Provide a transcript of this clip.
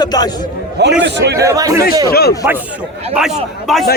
10 19 19 2200 22 22।